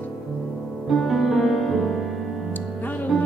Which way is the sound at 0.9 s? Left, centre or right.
Centre.